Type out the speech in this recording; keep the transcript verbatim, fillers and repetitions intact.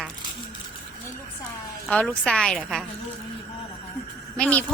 อันนี้ลูกชาย อ๋อลูกชายเหรอคะ ลูกไม่มีพ่อเหรอคะ ไม่มี